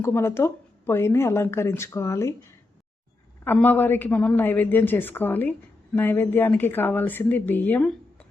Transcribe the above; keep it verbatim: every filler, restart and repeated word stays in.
కుంకుమలతో పొయ్యిని అలంకరించుకోవాలి. అమ్మవారికి మనం నైవేద్యం చేసుకోవాలి. నైవేద్యానికి కావాల్సింది బియ్యం.